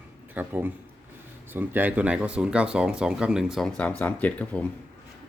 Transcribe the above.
ครับผม สนใจตัวไหนก็ 0922912337 ครับผม